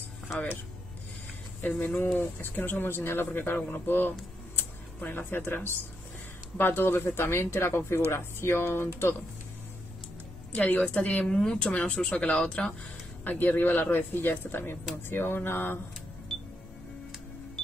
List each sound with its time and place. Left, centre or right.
2.1 s speech: left
10.5 s a woman's voice: left
13.2 s speech: left
16.3 s music: centre